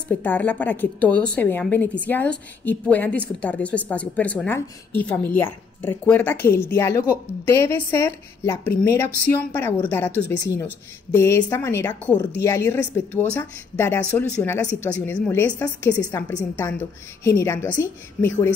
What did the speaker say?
Respetarla para que todos se vean beneficiados y puedan disfrutar de su espacio personal y familiar. Recuerda que el diálogo debe ser la primera opción para abordar a tus vecinos. De esta manera cordial y respetuosa dará solución a las situaciones molestas que se están presentando, generando así mejores